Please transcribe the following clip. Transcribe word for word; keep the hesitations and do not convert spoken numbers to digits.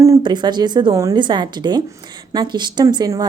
నేను ప్రిఫర్ చేసేది only Saturday. నాకు ఇష్టం శనివారం.